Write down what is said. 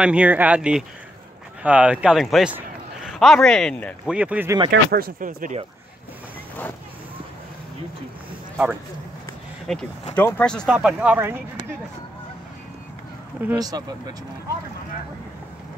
I'm here at the gathering place. Auburn, will you please be my camera person for this video? YouTube. Auburn. Thank you. Don't press the stop button. Auburn, I need you to do this. Press stop button, but you won't.